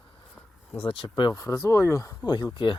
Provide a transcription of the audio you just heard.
Зачепив фрезою, ну, гілки.